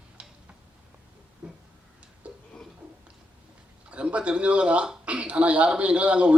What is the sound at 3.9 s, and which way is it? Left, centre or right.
A man's voice, right.